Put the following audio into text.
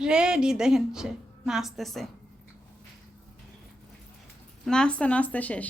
Ready. দেখেন সে নাচতেছে, নাচতে নাচতে শেষ।